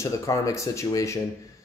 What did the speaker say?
To the karmic situation.